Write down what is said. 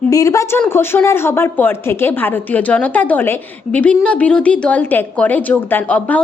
নির্বাচন ঘোষণার হবার পর থেকে ভারতীয় জনতা দলে বিভিন্ন বিরোধী দল ত্যাগ করে যোগদান অব্যাহত।